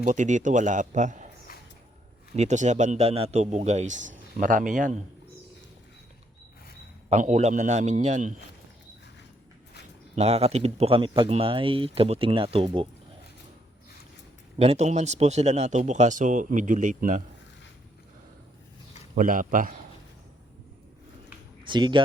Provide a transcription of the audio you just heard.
Buti dito wala pa. Dito sa banda na tubo guys. Marami yan. Pang-ulam na namin yan. Nakakatipid po kami pag may kabuting natubo. Ganitong months po sila natubo kaso medyo late na. Wala pa. Sige.